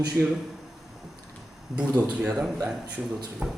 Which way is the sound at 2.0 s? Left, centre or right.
Centre.